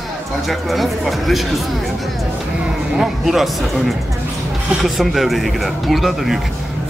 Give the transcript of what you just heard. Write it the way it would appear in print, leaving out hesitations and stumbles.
Bacakların bak dış kısmı gelir. Tamam, burası önü. Bu kısım devreye girer. Buradadır yük.